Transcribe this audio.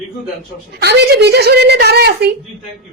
আমি এই যে ভিজা শরীর নিয়ে দাঁড়ায় আছি।